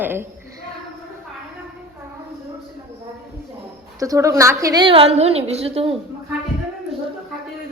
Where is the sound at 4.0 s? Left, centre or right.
Centre.